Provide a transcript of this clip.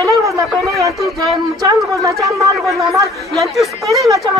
ནེ་དགོས་ན་པེ་ནེ་ཡན་ཏི་ཅན་དགོས་ན་ཅན་མལ་དགོས་ན་མལ་ཡན་ཏི་སྤེ་ནེ་ང་ཅང་